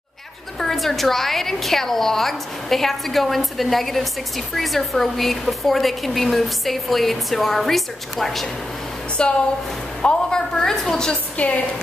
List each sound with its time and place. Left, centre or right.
0.6 s a woman's voice: centre
9.2 s a woman's voice: centre
11.3 s a woman's voice: left